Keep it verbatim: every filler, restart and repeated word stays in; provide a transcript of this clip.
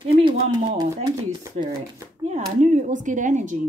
Give me one more. Thank you, Spirit. Yeah, I knew it was good energy.